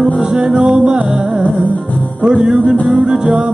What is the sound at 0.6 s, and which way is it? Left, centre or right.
Music, right.